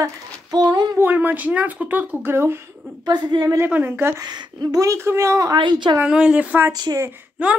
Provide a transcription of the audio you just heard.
Porumbul măcinat cu tot cu grâu, păsările mele mănâncă. Bunicul meu aici la noi le face normal.